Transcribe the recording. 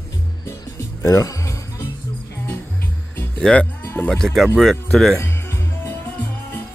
You know? Yeah, I'm gonna take a break today.